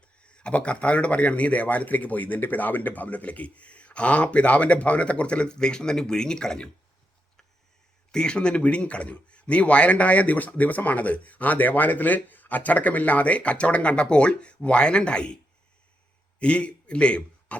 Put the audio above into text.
അപ്പോൾ കർത്താവിനോട് പറയാണ്, നീ ദേവാലയത്തിലേക്ക് പോയി, നിന്റെ പിതാവിന്റെ ഭവനത്തിലേക്ക്. ആ പിതാവിന്റെ ഭവനത്തെക്കുറിച്ചുള്ള തീക്ഷ്ണം തന്നെ വിഴുങ്ങിക്കളഞ്ഞു. തീക്ഷ്ണം തന്നെ വിഴുങ്ങിക്കളഞ്ഞു. നീ വയലന്റായ ദിവസമാണത്. ആ ദേവാലയത്തിൽ അച്ചടക്കമില്ലാതെ കച്ചവടം കണ്ടപ്പോൾ വയലന്റായി. ഈ ഇല്ലേ?